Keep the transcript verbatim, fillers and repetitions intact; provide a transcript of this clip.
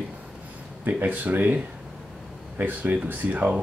Take X-ray, X-ray to see how.